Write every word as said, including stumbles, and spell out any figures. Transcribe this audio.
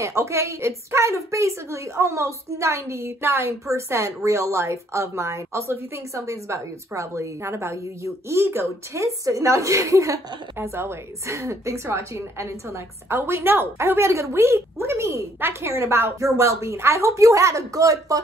Okay? It's kind of basically almost ninety-nine percent real life of mine. Also, if you think something's about you, it's probably not about you, you egotist. No, I'm kidding. As always, thanks for watching, and until next, oh wait, no. I hope you had a good week. Look at me, not caring about your well-being. I hope you had a good fucking